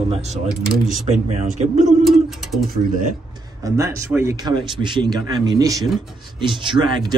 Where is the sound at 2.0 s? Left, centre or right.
Centre.